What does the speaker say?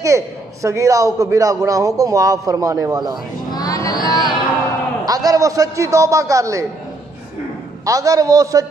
के सगीरा और कबीरा गुनाहों को मुआफ़ फरमाने वाला है। अगर वो सच्ची तौबा कर ले, अगर वो सच्ची।